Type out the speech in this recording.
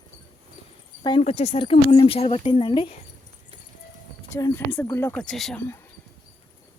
పైనకి వచ్చేసరికి 3 నిమిషాలు పట్టిందండి. చూడండి ఫ్రెండ్స్, గుళ్ళోకి వచ్చేసాము.